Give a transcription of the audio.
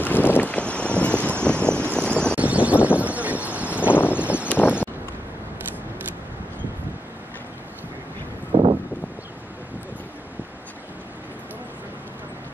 (no speech)